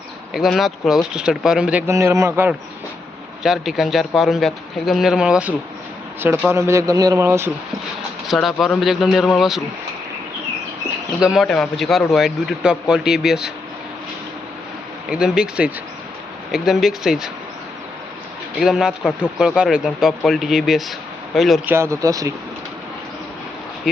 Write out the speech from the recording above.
एकदम नाथखुळा वस्तू. सड पारंब्यात एकदम निर्मळ कारड. चार ठिकाण चार पारंब्यात एकदम निर्मळ वासरू. सड पारंब्यात एकदम निर्मळ वासरू. सडा पारंब्यात एकदम निर्मळ वासरू. एकदम मोठ्या मापाची कारड. White beauty, top quality ABS. एकदम बिग साईज, एकदम बिग साईज, एकदम नाथखुळा ठोकळ कारड, एकदम टॉप क्वालिटीची ABS. पहिल्यावर चार दात वासरी.